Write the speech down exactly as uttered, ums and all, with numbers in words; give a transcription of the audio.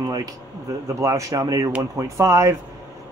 Like the, the Blouch Dominator one point five.